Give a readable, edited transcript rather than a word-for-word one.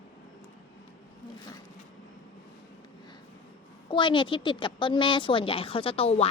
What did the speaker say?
นี่ค่ะ กล้วยเนี่ยที่ติดกับต้นแม่ส่วนใหญ่เขาจะโตไว